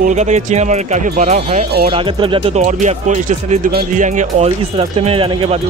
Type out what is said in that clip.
कोलकाता के चीना मार्केट काफ़ी बड़ा है और आगे तरफ जाते हो तो और भी आपको स्टेशनरी दुकान दी जाएंगे। और इस रास्ते में जाने के बाद।